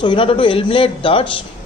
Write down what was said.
So in order to eliminate that,